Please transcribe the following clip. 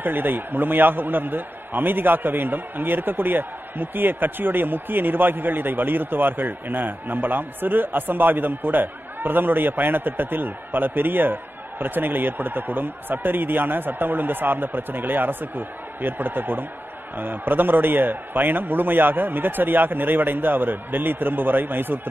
இதை முழுமையாக உணர்ந்து அமைதி காக்க வேண்டும். அங்கே இருக்கக்கூடிய முக்கிய கட்சியுடைய முக்கிய நிர்வாகிகள் இதை வலியுறுத்துவார்கள் என நம்பலாம். சிறு அசம்பாவிதம் கூட பிரதமருடைய பயண திட்டத்தில் பல பெரிய பிரச்சனைகளை ஏற்படுத்தக்கூடும். சட்ட ரீதியான சட்டம் ஒழுங்கு சார்ந்த பிரச்சனைகளை அரசுக்கு ஏற்படுத்தக்கூடும். பிரதமருடைய பயணம் முழுமையாக மிகச்சரியாக நிறைவடைந்து அவர் டெல்லி திரும்பும் வரை, மைசூர்.